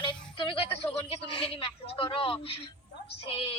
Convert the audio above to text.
তুমি কইতো শোভনকে তুমি যদি মেসেজ করো সে।